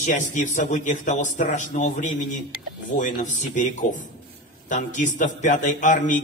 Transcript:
Участие в событиях того страшного времени воинов-сибиряков, танкистов 5-й армии.